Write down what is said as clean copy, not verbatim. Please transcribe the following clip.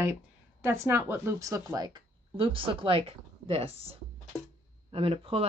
That's not what loops look like. Loops look like this. I'm going to pull